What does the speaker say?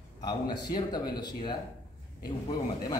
A una cierta velocidad es un juego matemático.